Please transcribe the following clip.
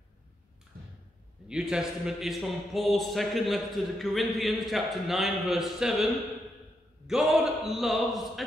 The New Testament is from Paul's second letter to the Corinthians, chapter 9, verse 7. God loves a